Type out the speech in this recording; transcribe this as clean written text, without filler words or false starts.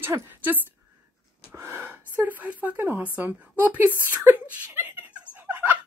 Time. Just certified fucking awesome. Little piece of string cheese.